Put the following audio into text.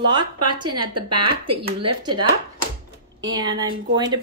Lock button at the back that you lift it up, and I'm going to